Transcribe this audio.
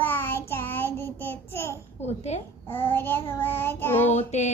দিতেছে। ওতে। ওতে।